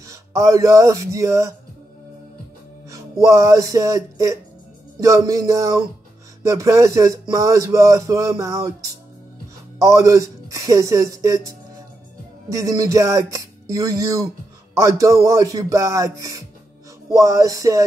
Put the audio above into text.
I loved you. Why I said it don't mean now. The princess might as well throw him out. All those kisses, it did me jack. You, I don't want you back. Why I said.